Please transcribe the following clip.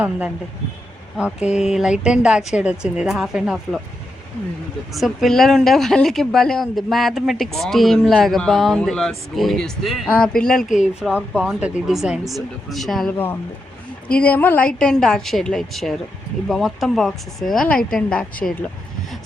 ఉందండి. Okay, light and dark shade వచ్చింది ఇది హాఫ్ అండ్ హాఫ్లో. సో పిల్లలు ఉండే వాళ్ళకి భలే ఉంది. మ్యాథమెటిక్స్ టీమ్ లాగా బాగుంది. వేస్తే పిల్లలకి ఫ్రాక్ బాగుంటుంది, డిజైన్స్ చాలా బాగుంది. ఇదేమో light and dark షేడ్లో ఇచ్చారు. ఈ మొత్తం boxes light and dark షేడ్లో.